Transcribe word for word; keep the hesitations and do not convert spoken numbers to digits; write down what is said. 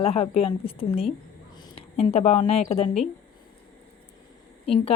Happy అనిపిస్తుంది. ఎంత బాగున్నాయో కదండి. ఇంకా.